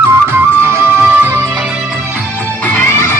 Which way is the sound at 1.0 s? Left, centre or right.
Right.